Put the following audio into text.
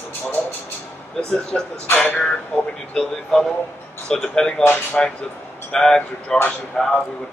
The funnel. This is just the standard open utility funnel. So depending on the kinds of bags or jars you have, we would